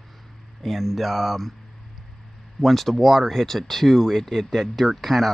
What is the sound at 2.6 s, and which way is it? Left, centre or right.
Speech, centre.